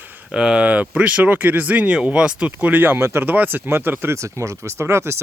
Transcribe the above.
При широкій резині у вас тут колія 1,20 м, 1,30 м може виставлятися.